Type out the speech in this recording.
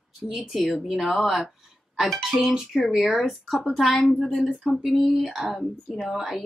YouTube. You know, I've changed careers a couple times within this company. You know, I